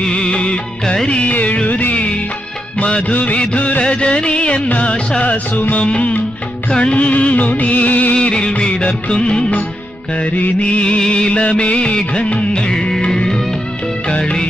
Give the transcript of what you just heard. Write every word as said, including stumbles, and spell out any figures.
കരിയെഴുതി മധുവിധുരജനി എന്നാശാസുമം കണ്ണുനീരിൽ വിടർത്തുന്നു കരിനീലമേഘങ്ങൾ. കളി.